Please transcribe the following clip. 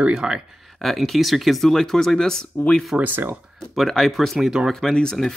Very high. In case your kids do like toys like this, wait for a sale. But I personally don't recommend these, and if